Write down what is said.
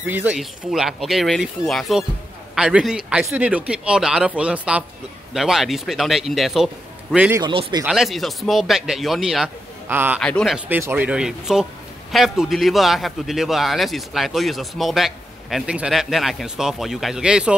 Freezer is full, okay, really full. So I still need to keep all the other frozen stuff like what I displayed down there in there. So really got no space unless it's a small bag that you all need. I don't have space for it already. So have to deliver, unless it's like I told you, it's a small bag and things like that, then I can store for you guys, okay? So.